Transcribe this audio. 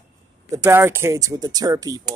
The barricades would deter people.